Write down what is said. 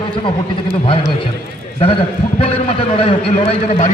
রয়েছেন, অপরটিতে কিন্তু ভাই রয়েছেন। দেখা যাক, ফুটবলের মাঠে লড়াই হোক, এই লড়াই যেন বাড়ি।